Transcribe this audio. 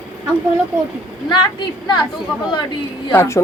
আমি কইলো কোটি। না, টিপ না তো কপাল। থাক।